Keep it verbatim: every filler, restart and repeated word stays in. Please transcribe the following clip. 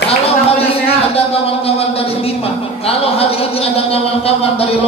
Kalau hari ini ada kawan-kawan dari Bima, kalau hari ini ada kawan-kawan dari